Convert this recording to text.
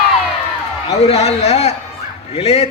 அவர் ஆள்ல இளைய.